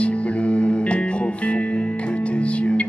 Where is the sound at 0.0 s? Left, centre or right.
Left.